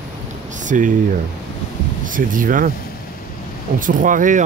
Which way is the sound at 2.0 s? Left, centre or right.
Right.